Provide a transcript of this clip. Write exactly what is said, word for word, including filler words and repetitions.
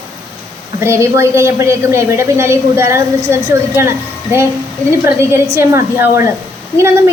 അപ്പോൾ രവി പോയി കഴിഞ്ഞപ്പോഴേക്കും രവിയുടെ പിന്നാലെ ഈ കൂട്ടുകാരൻ ചോദിക്കുകയാണ്, ദേ ഇതിന് പ്രതികരിച്ചേ മതിയാവുള്ളൂ, ഇങ്ങനൊന്നും.